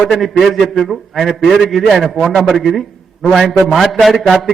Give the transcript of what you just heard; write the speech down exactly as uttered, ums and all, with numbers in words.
పోతే నీ పేరు చెప్పిండ్రు, ఆయన పేరు గిది, ఆయన ఫోన్ నంబర్ గిది, నువ్వు ఆయనతో మాట్లాడి కార్తీక్.